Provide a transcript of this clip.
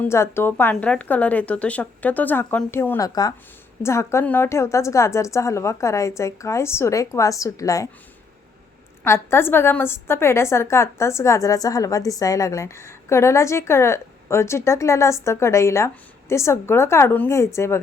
जातो, पांढरट कलर येतो. तो शक्यतो झाकण ठेवू नका. झाकण न ठेवताच गाजरचा हलवा करायचा आहे. काय सुरेख वास सुटला आहे. आत्ताच बघा, मस्त पेढ्यासारखा आत्ताच गाजराचा हलवा दिसायला लागला आहे. कडेला जे चिटकलेलं असतं कढईला ते सगळं काढून घ्यायचं आहे बघा.